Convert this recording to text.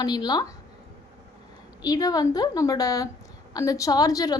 பண்ணிடலாம். இதை வந்து நம்மளோட அந்த சார்ஜர்.